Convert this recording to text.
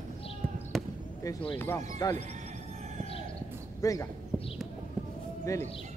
Eso es, vamos, dale. Venga. Dele.